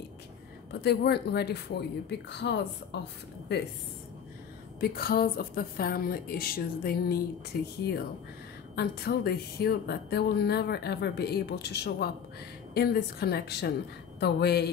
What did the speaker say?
But they weren't ready for you because of this, because of the family issues they need to heal. Until they heal that, they will never ever be able to show up in this connection the way